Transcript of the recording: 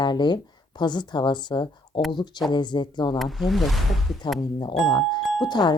Pazı tavası oldukça lezzetli olan hem de çok vitaminli olan bu tarif.